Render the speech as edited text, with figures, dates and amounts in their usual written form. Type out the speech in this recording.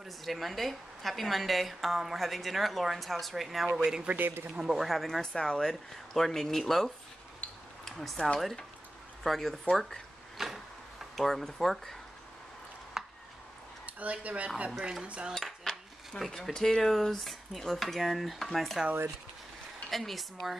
What is it today, Monday? Happy Monday. We're having dinner at Lauren's house right now. We're waiting for Dave to come home, but we're having our salad. Lauren made meatloaf, our salad. Froggy with a fork. Lauren with a fork. I like the red pepper in the salad. It's yummy. Baked potatoes, meatloaf again, my salad, and me some more.